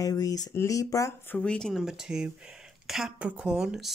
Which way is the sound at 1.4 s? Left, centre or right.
Centre.